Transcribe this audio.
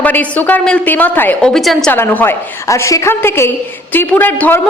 বাড়ির sugar mill তেমাথায় অভিযান চালানো হয়। আর সেখান থেকেই ত্রিপুরার ধর্ম।